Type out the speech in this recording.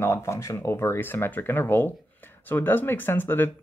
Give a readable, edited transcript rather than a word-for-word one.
Odd function over a symmetric interval. So it does make sense that it